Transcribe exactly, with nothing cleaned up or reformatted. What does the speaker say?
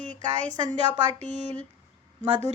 काय संध्या पाटील, माधुरी.